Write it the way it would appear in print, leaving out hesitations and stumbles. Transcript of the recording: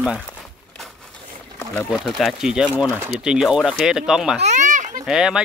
បាទឥឡូវពួកធ្វើការជីកហើយបងប្អូនយចេញលីអូដាក់គេតកង់បាទហេមិន។